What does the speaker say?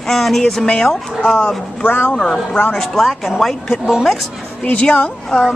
And he is a male, brown or brownish black and white pit bull mix. He's young.